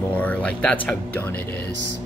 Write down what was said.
Like, that's how done it is.